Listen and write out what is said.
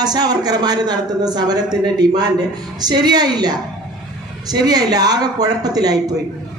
ആശാവർക്കർമാർ നടത്തുന്ന സമരത്തിന്റെ ഡിമാൻഡ് ശരിയായില്ല, ആകെ കുഴപ്പത്തിലായിപ്പോയി.